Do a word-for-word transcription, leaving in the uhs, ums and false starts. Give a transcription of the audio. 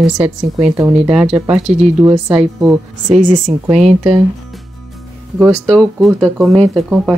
sete e cinquenta a unidade. A partir de duas sai por seis e cinquenta. Gostou? Curta, comenta, compartilha.